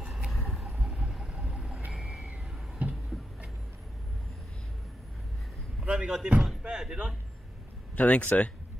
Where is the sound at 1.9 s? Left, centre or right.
Centre.